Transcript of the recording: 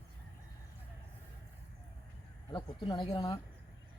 நல்லா கொத்துன்னு நினைக்கிறேண்ணா.